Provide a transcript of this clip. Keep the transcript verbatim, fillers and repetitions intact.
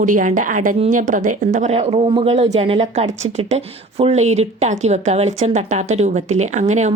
മൂടിയാണ്ട് അടഞ്ഞ പ്രദേ എന്താ പറയുക, റൂമുകൾ ജനലൊക്കെ അടച്ചിട്ടിട്ട് ഫുൾ ഇരുട്ടാക്കി വെക്കുക, വെളിച്ചം തട്ടാത്ത രൂപത്തിൽ. അങ്ങനെ.